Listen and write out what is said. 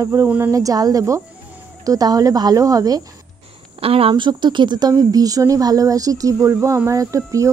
তারপরে উনানে জাল দেব, তো তাহলে ভালো হবে। আর আমশক্ত খেতে তো আমি ভীষণই ভালোবাসি, কি বলবো, আমার একটা প্রিয়।